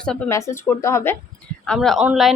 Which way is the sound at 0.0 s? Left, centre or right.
Centre.